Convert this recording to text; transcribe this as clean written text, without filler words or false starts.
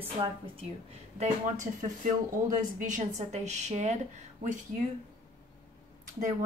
Life with you. They want to fulfill all those visions that they shared with you. They want